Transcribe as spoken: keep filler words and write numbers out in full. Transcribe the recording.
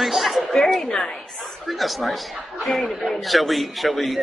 Nice. Very nice. I think that's nice. Very, very nice. Shall we? Shall we?